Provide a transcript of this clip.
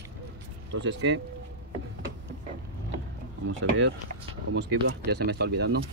Entonces, ¿qué? Vamos a ver cómo es que iba, ya se me está olvidando.